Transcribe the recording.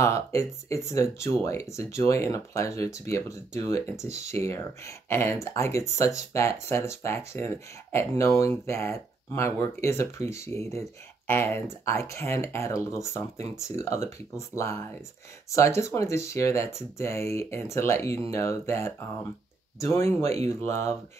It's a joy. It's a joy and a pleasure to be able to do it and to share. And I get such satisfaction at knowing that my work is appreciated and I can add a little something to other people's lives. So I just wanted to share that today and to let you know that doing what you love